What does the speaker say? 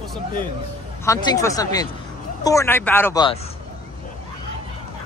For some pins. Hunting for some pins. Fortnite Battle Bus.